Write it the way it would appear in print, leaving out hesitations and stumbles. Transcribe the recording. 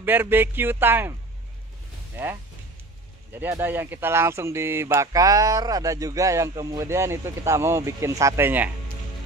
Barbecue time. Ya. Jadi ada yang kita langsung dibakar, ada juga yang kemudian itu kita mau bikin satenya.